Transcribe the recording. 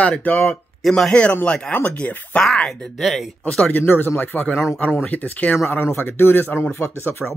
Got it, dog. In my head, I'm like, I'm gonna get fired today. I'm starting to get nervous. I'm like, fuck, man, I don't want to hit this camera. I don't know if I could do this. I don't want to fuck this up for